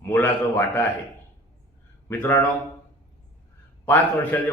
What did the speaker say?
मोलाचं वाटा आहे. मित्रांनो, 5 वर्षाचे.